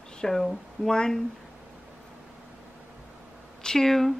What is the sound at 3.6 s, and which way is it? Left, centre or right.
Speech, centre.